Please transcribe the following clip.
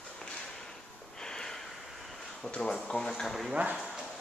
Otro balcón acá arriba.